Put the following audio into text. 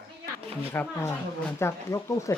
นี่ครับหลังจากยกตู้เสร็จ